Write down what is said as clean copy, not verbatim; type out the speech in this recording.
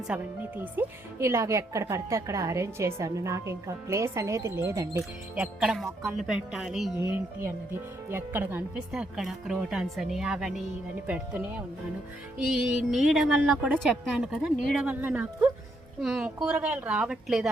అవన్నీ తీసి ఇలాగ ఎక్కడ పడితే అక్కడ అరేంజ్ చేశాను. నాకు ఇంకా ప్లేస్ అనేది లేదండి. ఎక్కడ మొక్కలు పెట్టాలి ఏంటి అన్నది, ఎక్కడ కనిపిస్తే అక్కడ క్రోటాన్స్ అని అవని ఇవన్నీ పెడుతూనే ఉన్నాను. ఈ నీడ వల్ల కూడా చెప్పాను కదా, నీడ వల్ల నాకు కూరగాయలు రావట్లేదు.